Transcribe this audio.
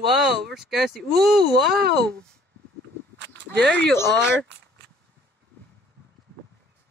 Wow, where's Cassie? Ooh, wow! There you are.